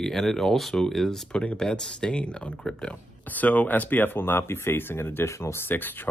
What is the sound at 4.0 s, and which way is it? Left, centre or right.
Speech, left.